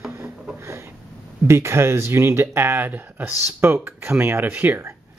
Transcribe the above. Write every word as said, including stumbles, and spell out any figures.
because you need to add a spoke coming out of here.